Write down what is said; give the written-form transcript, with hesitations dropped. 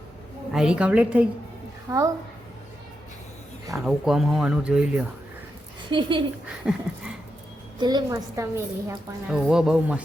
ID complete થઈ ગઈ? હવ. આવું કોમ હોવાનું જોઈ લ્યો. કેટલી મસ્ત મેલી હે પણ. ઓહો, બહુ મસ્ત.